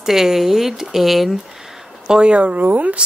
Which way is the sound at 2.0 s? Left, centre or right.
Right.